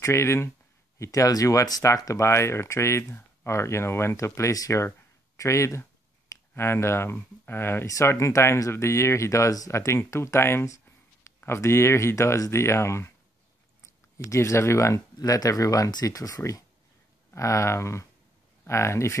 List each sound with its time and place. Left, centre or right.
0.0 s speech: left
5.4 s a sound: left
6.5 s speech: left
7.8 s speech: left
14.1 s speech: left
15.1 s speech: left